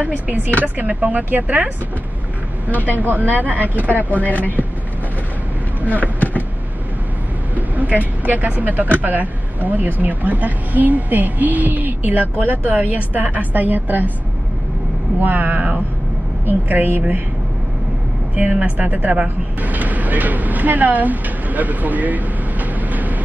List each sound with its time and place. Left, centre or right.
0.0 s speech: right
2.7 s speech: left
3.0 s speech: right
4.2 s speech: left
7.5 s speech: right
15.2 s speech: right
18.3 s speech: right